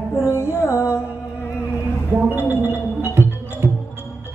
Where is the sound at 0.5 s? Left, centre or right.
Left.